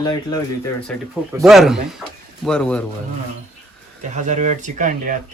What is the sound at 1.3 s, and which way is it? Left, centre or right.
Speech, centre.